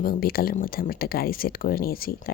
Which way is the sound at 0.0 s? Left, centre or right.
Left.